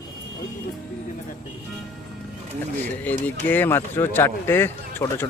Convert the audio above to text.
এদিকে মাত্র চারটে ছোট ছোট।